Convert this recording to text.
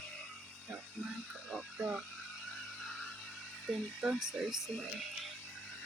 ดอกไม้ก็ออกดอก เต็มต้นสวยๆ